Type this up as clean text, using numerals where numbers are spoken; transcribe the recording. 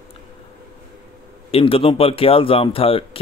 इन गधों पर क्या इल्ज़ाम था?